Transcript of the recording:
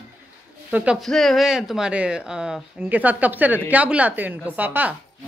तो कब से है तुम्हारे इनके साथ कब से रहते, क्या बुलाते हैं इनको? पापा?